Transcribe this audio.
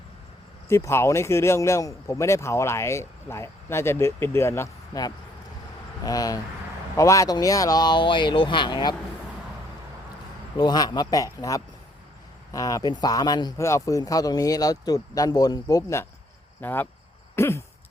ที่เผานี่คือเรื่องผมไม่ได้เผาหลายหลายน่าจะเดือนเป็นเดือนแล้วนะครับ เพราะว่าตรงนี้เราเอาไอ้โลหะนะครับ โลหะมาแปะนะครับ เป็นฝามันเพื่อเอาฟืนเข้าตรงนี้ แล้วจุดด้านบนปุ๊บเนี่ย นะครับ